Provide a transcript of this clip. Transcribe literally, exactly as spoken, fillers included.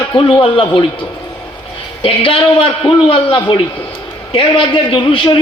কুলহু আল্লাহ পড়িত, এগারো বার কুলহু আল্লাহ পড়িত। এর বাদে দুরূদ।